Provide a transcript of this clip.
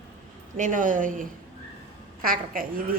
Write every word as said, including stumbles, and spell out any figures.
నేను కాకరకాయ ఇది.